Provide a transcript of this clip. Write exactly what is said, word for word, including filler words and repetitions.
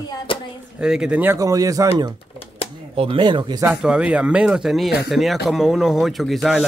Desde que tenía como diez años. O menos quizás todavía, menos tenía, tenía como unos ocho quizás.